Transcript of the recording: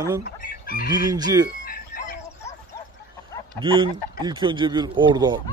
Birinci dün ilk önce bir orada.